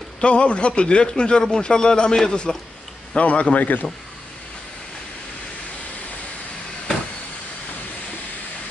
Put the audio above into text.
تو باش نحطوا direct ونجربوا، ان شاء الله العملية تصلح. هاو معاكم هيكل تو.